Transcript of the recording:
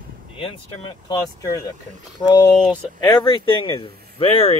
The instrument cluster, the controls, everything is very